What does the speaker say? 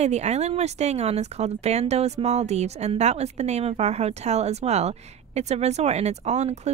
The island we're staying on is called Bandos Maldives, and that was the name of our hotel as well. It's a resort and it's all inclusive.